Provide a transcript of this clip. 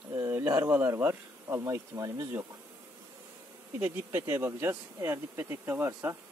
Larvalar var. Alma ihtimalimiz yok. Bir de dip peteğe bakacağız. Eğer dip petekte varsa.